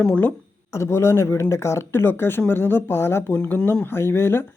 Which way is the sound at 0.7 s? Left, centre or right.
Left.